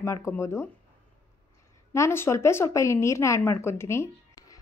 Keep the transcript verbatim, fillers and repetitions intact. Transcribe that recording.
ಮಾಡ್ಕೊಬೋದು. ನಾನು ಸ್ವಲ್ಪ ಸ್ವಲ್ಪ ಇಲ್ಲಿ ನೀರನ್ನ ಆ್ಯಡ್ ಮಾಡ್ಕೊತೀನಿ.